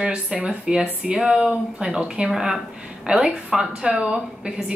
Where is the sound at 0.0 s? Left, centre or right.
Centre.